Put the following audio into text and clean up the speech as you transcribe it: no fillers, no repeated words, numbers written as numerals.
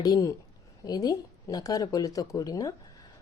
ఇది నకారపులతో కూడిన.